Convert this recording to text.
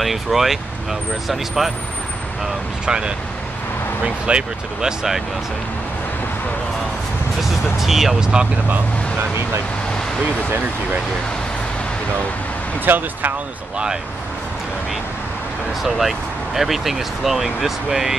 My name's Roy. We're at SunnySpot. Just trying to bring flavor to the west side, you know what I'm saying? So this is the tea I was talking about, you know what I mean? Like, look at this energy right here. You know, you can tell this town is alive, you know what I mean? And so like everything is flowing this way.